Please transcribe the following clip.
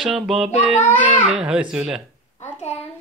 Çarşamba ben gele. Hadi söyle. Atem.